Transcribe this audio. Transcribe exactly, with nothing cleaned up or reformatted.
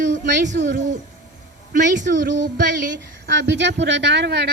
Mysuru Mysuru, Hubballi, Bijapur, Dharwad.